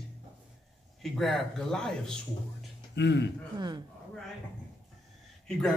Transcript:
He grabbed Goliath's sword. All right. He grabbed.